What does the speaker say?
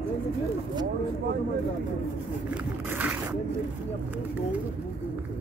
Ben de diyorum ki o zaman da ben yaptığı doğru bulduğumu.